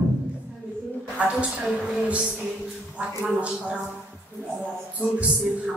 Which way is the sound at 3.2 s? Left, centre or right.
Centre.